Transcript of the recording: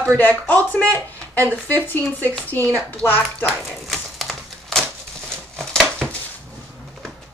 Upper Deck Ultimate and the 15-16 Black Diamonds.